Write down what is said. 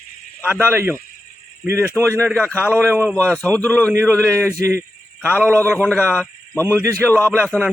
అడ్డాలు అయ్యాం. మీరు ఇష్టం వచ్చినట్టుగా కాలువలేమో సముద్రంలోకి నీరు వదిలేసి కాలువలు వదలకుండా మమ్మల్ని తీసుకెళ్ళి లోపలేస్తాను.